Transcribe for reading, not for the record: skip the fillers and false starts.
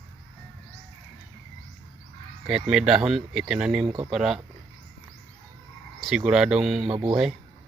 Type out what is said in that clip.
Kahit may dahon, itinanim ko para siguradong mabuhay.